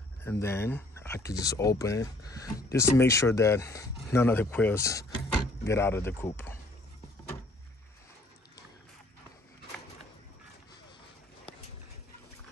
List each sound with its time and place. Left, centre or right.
0.2 s speech: centre